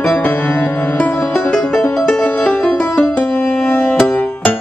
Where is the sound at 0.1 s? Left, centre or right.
Left.